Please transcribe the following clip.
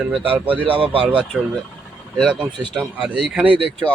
চলবে, তারপর দিলে আবার বারবার চলবে, এরকম সিস্টেম। আর এইখানেই দেখছো।